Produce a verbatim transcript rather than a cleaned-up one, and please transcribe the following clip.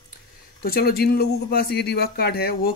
तो चलो, जिन लोगों के पास ये डिबग कार्ड है वो।